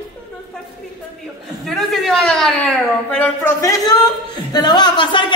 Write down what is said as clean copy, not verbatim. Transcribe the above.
No está escrito, tío. Yo no sé si va a ganar algo, pero el proceso te lo va a pasar.